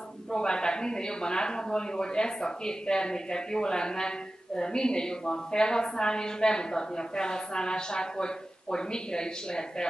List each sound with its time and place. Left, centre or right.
0.3 s a woman's voice: centre